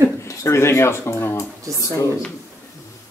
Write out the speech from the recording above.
Everything else going on. Just saying.